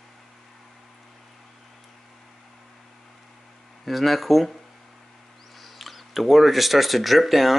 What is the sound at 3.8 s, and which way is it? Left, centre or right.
Speech, centre.